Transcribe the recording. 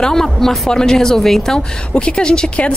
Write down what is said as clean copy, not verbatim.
Uma forma de resolver. Então, o que que a gente quer?